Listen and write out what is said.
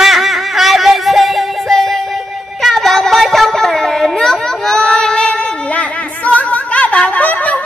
Hai bên xinh xinh, cá vàng bơi trong bể nước ngoi lên lặn xuống, cá vàng muốn.